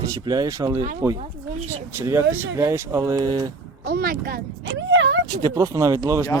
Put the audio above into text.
Ти чіпляєш, але. Ой, черв'як ти чіпляєш, але. Oh my God. Чи ти просто навіть ловиш на